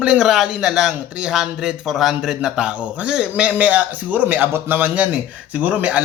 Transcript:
Rally na lang, 300, 400 na tao. Kasi siguro may abot naman yan eh. Siguro may